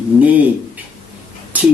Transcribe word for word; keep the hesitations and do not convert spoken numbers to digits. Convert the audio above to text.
Nape. T.